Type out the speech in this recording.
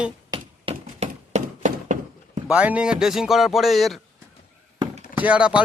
বাইন্ডিংয়ে dressing করার পরে এর চেহারা।